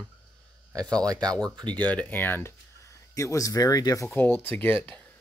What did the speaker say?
I felt like that worked pretty good, and it was very difficult to get.